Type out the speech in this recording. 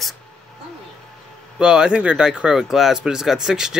Well, I think they're dichroic glass, but it's got 6